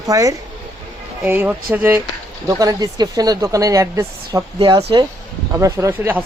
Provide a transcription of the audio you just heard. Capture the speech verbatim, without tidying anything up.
ফাইর। এই হচ্ছে যে দোকানের ডিসক্রিপশনের দোকানের অ্যাড্রেস সব দেওয়া আছে। আমরা সরাসরি।